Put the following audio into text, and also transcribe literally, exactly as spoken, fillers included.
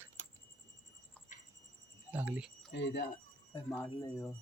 लागली. मारलं.